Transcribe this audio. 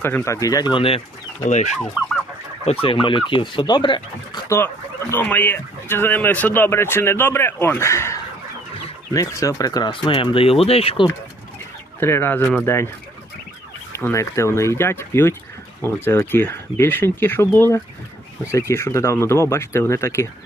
Скажімо так, їдять вони лишнє. Оцих малюків все добре. Хто думає, чи з ними все добре, чи не добре, он. У них все прекрасно. Я їм даю водичку три рази на день. Вони активно їдять, п'ють. Оце оті більшенькі, що були. Оце ті, що недавно давав, бачите, вони такі.